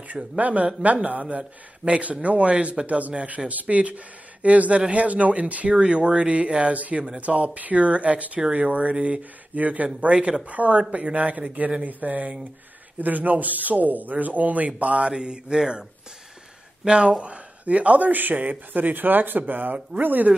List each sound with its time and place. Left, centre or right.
0.1 s speech: right
1.9 s speech: right
9.6 s speech: right
10.5 s speech: right
15.1 s speech: right
16.8 s speech: right